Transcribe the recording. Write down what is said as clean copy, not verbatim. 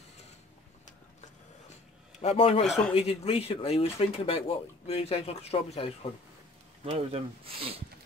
That reminds me of something we did recently. We was thinking about what really tastes like a strawberry taste one. No, it was.